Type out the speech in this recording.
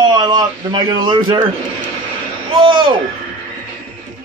I lost. Am I gonna lose her? Whoa!